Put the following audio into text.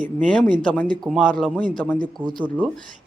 మేము ఇంతమంది కుమారులము, ఇంతమంది కూతుర్లు.